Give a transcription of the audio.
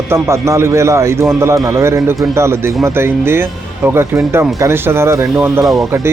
మొత్తం 14,542 క్వింటాలు దిగుమతి అయింది. ఒక క్వింటం కనిష్ట ధర 201.